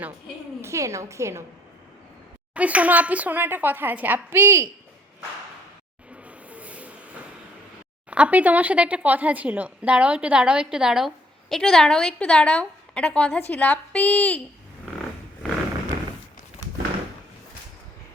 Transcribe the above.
নাও, খেয়ে নাও, খেয়ে নাও। আপি শোনো, আপি শোনো, একটা কথা আছে। আপি, আপি তোমার সাথে একটা কথা ছিল। দাঁড়াও একটু, দাঁড়াও একটু, দাঁড়াও একটু, দাঁড়াও একটু, দাঁড়াও, একটা কথা ছিল আপি।